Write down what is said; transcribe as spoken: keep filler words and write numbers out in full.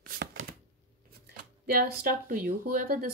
They are stuck to you, whoever this